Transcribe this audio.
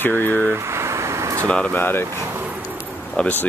Interior, it's an automatic. Obviously.